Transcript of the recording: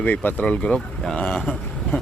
Highway Patrol Group.